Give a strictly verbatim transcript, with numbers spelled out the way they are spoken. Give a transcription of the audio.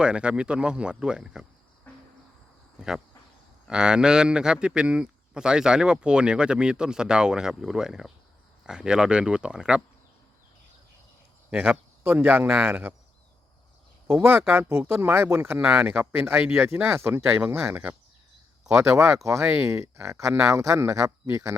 ด้วยนะครับ มีต้นมะหวดด้วยนะครับ นะครับ อ่าเนินนะครับที่เป็นภาษาอีสานเรียกว่าโพนเนี่ยก็จะมีต้นสะเดานะครับอยู่ด้วยนะครับ อ่ะเดี๋ยวเราเดินดูต่อนะครับ เนี่ยครับต้นยางนานะครับ ผมว่าการปลูกต้นไม้บนคันนาเนี่ยครับเป็นไอเดียที่น่าสนใจมากๆนะครับ ขอแต่ว่าขอให้อ่าคันนาของท่านนะครับ มีขนาด